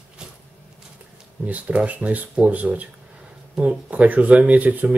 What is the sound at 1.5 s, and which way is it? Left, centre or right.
Speech, right.